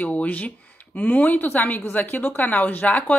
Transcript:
Hoje. Muitos amigos aqui do canal já